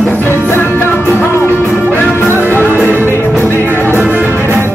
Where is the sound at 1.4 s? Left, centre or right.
Left.